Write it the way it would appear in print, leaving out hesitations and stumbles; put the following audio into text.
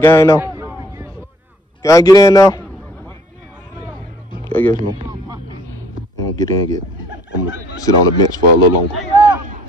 Game now? Can I get in now? I guess no. I don't get in yet. I'm gonna sit on the bench for a little longer.